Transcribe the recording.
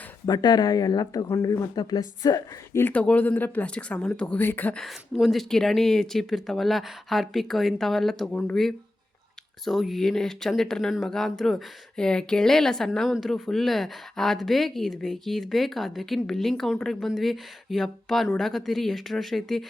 Butter ಎಲ್ಲ ತೊಗೊಂಡ್ವಿ. ಮತ್ತು ಪ್ಲಸ್ ಇಲ್ಲಿ ತೊಗೊಳೋದಂದ್ರೆ ಪ್ಲಾಸ್ಟಿಕ್ ಸಾಮಾನು ತೊಗೋಬೇಕು. ಒಂದಿಷ್ಟು ಕಿರಾಣಿ ಚೀಪ್ ಇರ್ತಾವಲ್ಲ, ಹಾರ್ಪಿಕ್ ಇಂಥವೆಲ್ಲ ತೊಗೊಂಡ್ವಿ. ಸೊ ಏನು ಎಷ್ಟು ಚಂದ ಇಟ್ರು. ನನ್ನ ಮಗ ಅಂತೂ ಕೇಳೇ ಇಲ್ಲ, ಸಣ್ಣವಂತರೂ ಫುಲ್ ಅದು ಬೇಕು, ಇದು ಬೇಕು, ಇದು ಬೇಕು, ಅದು ಬೇಕು. ಇನ್ನು ಬಿಲ್ಲಿಂಗ್ ಕೌಂಟ್ರಿಗೆ ಬಂದ್ವಿ. ಯಪ್ಪ, ನೋಡಾಕತ್ತೀರಿ ಎಷ್ಟು ರಶ್ ಐತಿ.